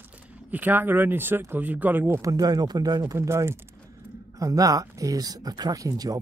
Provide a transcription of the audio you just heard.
You can't go round in circles, you've got to go up and down, up and down, up and down. And that is a cracking job.